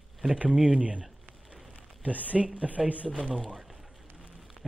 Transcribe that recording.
And a communion to seek the face of the Lord.